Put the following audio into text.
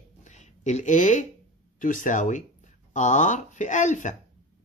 ال A تساوي R في ألفا.